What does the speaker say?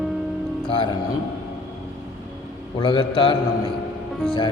காரணம், உலகத்தார் நம்மை.